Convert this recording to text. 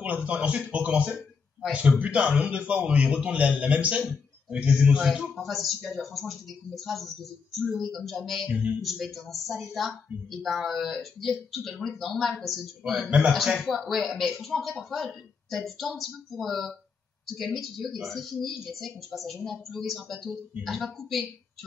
Et ensuite recommencer. Ouais. Parce que putain, le nombre de fois où il retourne la même scène, avec les émotions et tout. Enfin, c'est super dur. Franchement, j'ai fait des courts-métrages où je devais pleurer comme jamais, où je devais être dans un sale état. Et ben, je peux dire, toute la journée, t'es dans le mal, parce que du coup, Ouais, même après. à chaque fois, ouais, mais franchement, après, parfois, t'as du temps un petit peu pour te calmer. Tu dis, ok, c'est fini. Mais c'est vrai que quand tu passes la journée à pleurer sur un plateau, à chaque fois couper. Tu